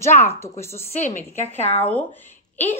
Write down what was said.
Questo seme di cacao e